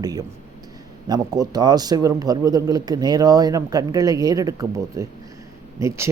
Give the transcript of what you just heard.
முடியும். நமக்கு ஒத்தாசை வரும் பர்வதங்களுக்கு நேராய் நம் கண்களை ஏறெடுக்கும் போது நிச்சயம்.